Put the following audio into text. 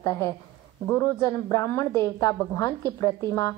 है। गुरुजन, ब्राह्मण देवता, भगवान की प्रतिमा।